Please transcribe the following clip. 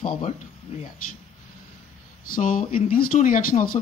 Forward reaction. So in these two reactions also